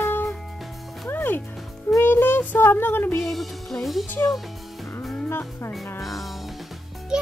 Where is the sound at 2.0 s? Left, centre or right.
Left.